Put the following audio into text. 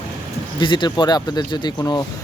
ভিজিটের পরে আপনাদের যদি কোনো